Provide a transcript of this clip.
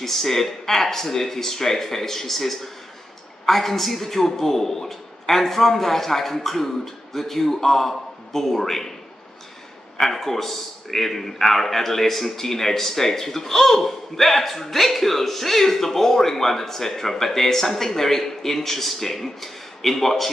She said, absolutely straight-faced, she says, "I can see that you're bored, and from that I conclude that you are boring." And of course, in our adolescent teenage states, we thought, oh, that's ridiculous, she's the boring one, etc. But there's something very interesting in what she